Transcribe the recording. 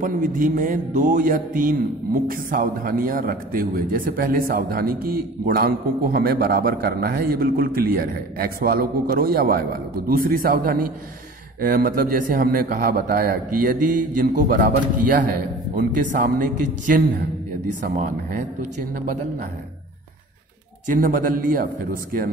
विधि में दो या तीन मुख्य सावधानियां रखते हुए, जैसे पहले सावधानी की गुणांकों को हमें बराबर करना है, ये बिल्कुल क्लियर है, एक्स वालों को करो या वाई वालों को। दूसरी सावधानी मतलब जैसे हमने कहा बताया कि यदि जिनको बराबर किया है उनके सामने के चिन्ह यदि समान है तो चिन्ह बदलना है, चिन्ह बदल लिया फिर उसके।